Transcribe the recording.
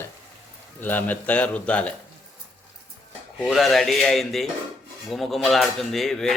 ఇలా మెత్తగా రుద్దాలి. కూర రెడీ అయింది, గుమగుమలాడుతుంది. వేడి.